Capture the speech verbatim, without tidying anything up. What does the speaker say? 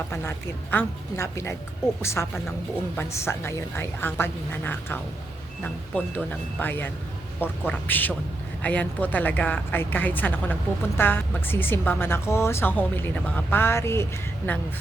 Natin, ang na pinag-uusapan ng buong bansa ngayon ay ang pagnanakaw ng pondo ng bayan or korupsyon. Ayan po talaga ay kahit saan ako nagpupunta, magsisimba man ako sa homily ng mga pari, ng.